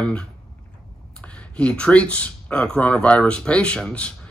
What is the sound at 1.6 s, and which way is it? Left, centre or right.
Speech, centre.